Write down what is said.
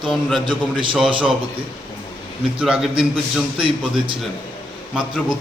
রাজ্য কমিটির সহসভাপতি, মৃত্যুর আগের দিন পর্যন্ত এই পদে ছিলেন। মাত্র।